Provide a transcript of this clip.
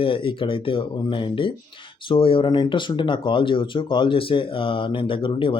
ఇక్కడైతే ఉన్నాయండి. సో ఎవరైనా ఇంట్రెస్ట్ ఉంటే నాకు కాల్ చేయవచ్చు. కాల్ చేస్తే నేను దగ్గరుండి.